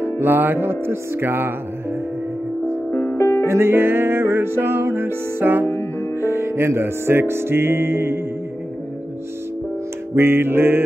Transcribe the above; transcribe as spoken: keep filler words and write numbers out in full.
Light up the sky in the Arizona sun in the sixties. We live.